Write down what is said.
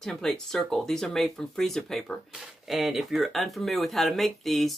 Template Circle. These are made from freezer paper. And if you're unfamiliar with how to make these,